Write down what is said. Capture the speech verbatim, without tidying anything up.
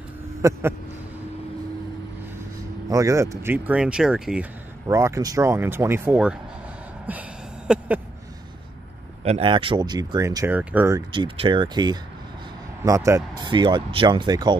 Look at that, the Jeep Grand Cherokee, rocking strong in twenty-four. An actual Jeep Grand Cherokee, or Jeep Cherokee, not that Fiat junk they call